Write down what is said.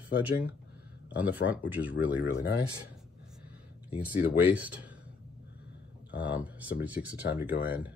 Fudging on the front, which is really, really nice. You can see the waist. Somebody takes the time to go in.